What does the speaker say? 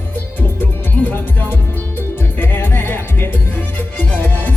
ตกหลุมหักเจ้า ตั้งแต่แรกเห็น ขอ